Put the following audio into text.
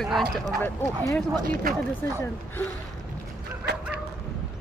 We're going to over. Oh, here's what you take a decision.